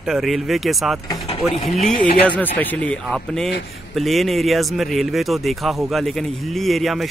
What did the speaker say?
Railway के साथ। और हिली एरियाज़ में स्पेशली, आपने प्लेन एरियाज़ में रेलवे तो देखा होगा, लेकिन हिली एरिया में।